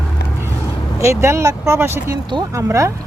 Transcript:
এই 1.5 লাখ প্রবাসী কিন্তু আমরা।